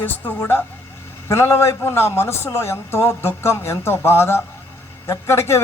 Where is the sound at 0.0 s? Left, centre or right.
Left.